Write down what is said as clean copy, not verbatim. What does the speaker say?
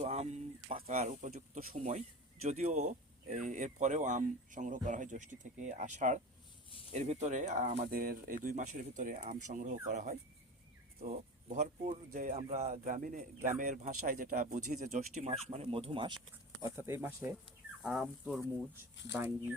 আম পাকার উপযুক্ত সময়, যদিও এরপরেও আম সংগ্রহ করা হয় জ্যৈষ্ঠ থেকে আষাঢ়, এর ভিতরে আমাদের এই 2 মাসের ভিতরে আম সংগ্রহ করা হয়। তো ভরপুর যে আমরা গ্রামের ভাষায় যেটা বুঝি যে জ্যৈষ্ঠ মাস মানে মধু মাস, অর্থাৎ এই মাসে আম, তরমুজ, বাঙ্গি।